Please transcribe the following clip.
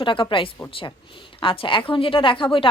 টাকা প্রাইস পড়ছে। আচ্ছা, এখন যেটা দেখাবো এটা।